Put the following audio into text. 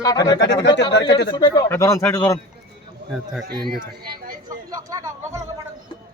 ধরেন, সাইডে ধরেন। হ্যাঁ, থাক, এমনি থাক।